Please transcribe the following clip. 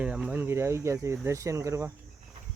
મંદિરે આવી ગયા છે દર્શન કરવા.